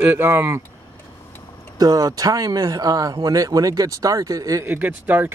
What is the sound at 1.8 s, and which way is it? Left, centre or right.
Speech, right.